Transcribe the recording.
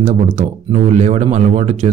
కింద పడతావు. నువ్వు లేవడం అలవాటు.